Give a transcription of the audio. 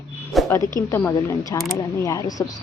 ಅದಕ್ಕಿಂತ ಮೊದಲು ನನ್ನ ಚಾನಲನ್ನು ಯಾರು.